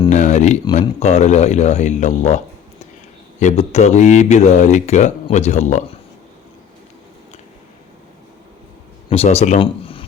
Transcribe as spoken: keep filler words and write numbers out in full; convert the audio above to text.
നാരി മൻ ഖാല ലാ ഇലാഹ ഇല്ലല്ലാഹ് യബ്തഗീ ബിദാലിക വജ്ഹല്ലാഹ്. നബി.